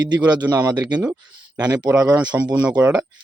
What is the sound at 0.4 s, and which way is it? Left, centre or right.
Speech, right.